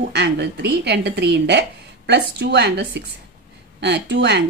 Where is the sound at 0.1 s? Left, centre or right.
Right.